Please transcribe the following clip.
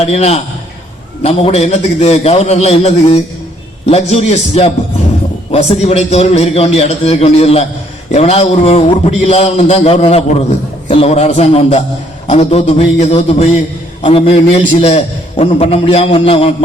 அப்படின்னா நம்ம கூட என்னத்துக்கு கவர்னர்லாம் என்னத்துக்கு? லக்ஸூரியஸ் ஜாப், வசதி படைத்தவர்கள் இருக்க வேண்டிய இடத்துல இருக்க வேண்டியதில்லை. எவனாவது ஒரு உருப்படி இல்லாதவனு தான் கவர்னராக போடுறது. இல்லை ஒரு அரசாங்கம் வந்தால் அங்கே தோற்று போய் இங்கே தோற்று போய் அங்கே நிகழ்ச்சியில் ஒன்றும் பண்ண முடியாமல்.